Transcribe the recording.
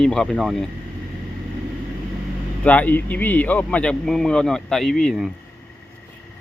บ่ครับพี่น้องนี่ ตราอีวีเออมาจากเมืองเราเนาะตราอีวีนี่